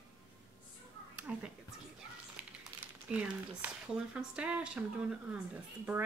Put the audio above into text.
I think it's cute. And just pulling from stash, I'm doing it on this.